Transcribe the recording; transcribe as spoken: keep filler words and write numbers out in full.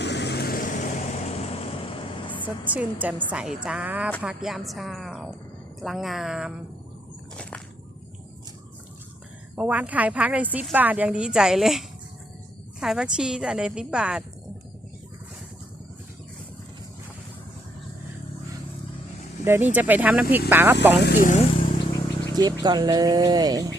สดชื่นแจ่มใสจ้า พักยามเช้า ละงาม เมื่อวานขายพักได้สิบบาทอย่างดีใจเลย ขายผักชีจ้ะได้สิบบาท เดี๋ยวนี้จะไปทำน้ำพริกปลากระป๋องกิน เก็บก่อนเลย